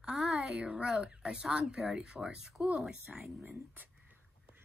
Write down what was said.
I wrote a song parody for a school assignment.